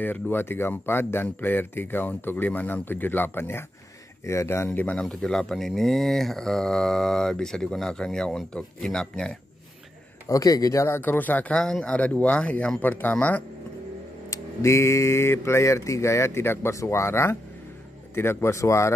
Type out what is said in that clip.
Player 2, 3, 4 dan player 3 untuk 5678 ya. Ya, dan 5678 ini bisa digunakan ya untuk inapnya ya. Oke, gejala kerusakan ada dua. Yang pertama di player 3 ya, tidak bersuara. Tidak bersuara.